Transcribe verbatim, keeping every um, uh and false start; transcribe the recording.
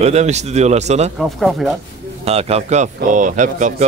Ödemişti diyorlar sana. Kaf kaf ya. Ha, kafkaf. O hep kafkaf.